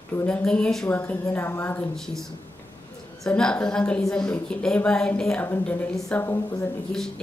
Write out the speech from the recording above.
To nan ganyen shuwakan yana magance su. Sannan akan hankali zan ɗauki ɗaya bayan ɗaya abin da na lissafo muku, zan ɗauke shi.